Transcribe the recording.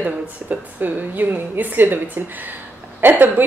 Этот юный исследователь. Это были